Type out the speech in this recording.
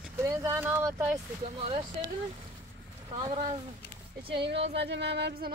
برین زن آمد تایستی که ما برشردیم. تا برز. یه چنین روز من بزنم.